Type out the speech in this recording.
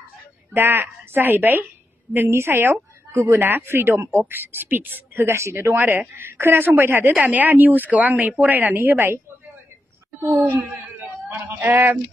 दा जाहैबाय नोंनि सायाव गुबुना freedom of speech होगासिनो दं आरो। खोनासंबाय थादो, दानिया निउसखौ आं नै फरायनानै होबाय।